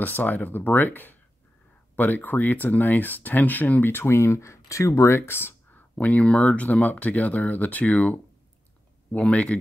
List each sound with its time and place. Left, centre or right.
0.0 s speech: left
5.1 s speech: left